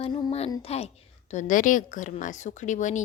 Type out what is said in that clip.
મન થાય તો દરેક ઘરમાં સુખડી બની.